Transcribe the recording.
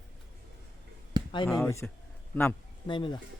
I নাই। হ্যাঁ, হইছে। নাম। নাইমে যা।